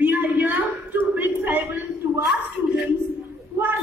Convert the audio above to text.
We are here to bid farewell to our students who are